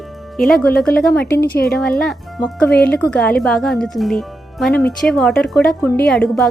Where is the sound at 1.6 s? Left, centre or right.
Centre.